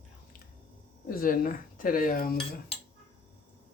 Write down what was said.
Üzerine tereyağımızı.